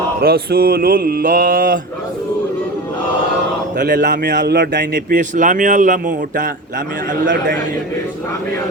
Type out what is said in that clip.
রাসূলুল্লাহ। তাহলে লামে আল্লাহ ডাইনে পেশ, লামে আল্লাহ মোটা, লামে আল্লাহ ডাইনে।